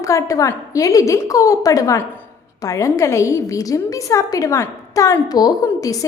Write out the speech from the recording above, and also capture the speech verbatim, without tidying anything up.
காட்டுவான். எளிதில் கோவப்படுவான். பழங்களை விரும்பி சாப்பிடுவான். தான் போகும் திசை.